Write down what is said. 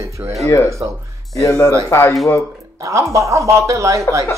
Yeah. So you let her tie you up. I'm about that life. Like.